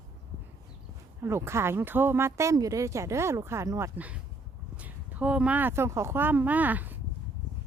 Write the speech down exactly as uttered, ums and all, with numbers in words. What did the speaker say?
ลูกค้ายังโทรมาเต็มอยู่เลยจ้ะเด้อลูกค้านวดนะ โทรมาส่งข้อความมา